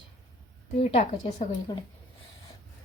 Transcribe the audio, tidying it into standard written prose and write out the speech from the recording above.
तीळ टाकायचे सगळीकडे.